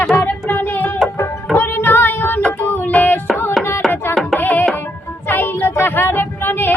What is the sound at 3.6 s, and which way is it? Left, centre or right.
Music, centre.